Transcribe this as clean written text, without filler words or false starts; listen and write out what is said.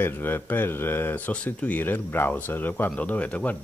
Serve per sostituire il browser quando dovete guardare.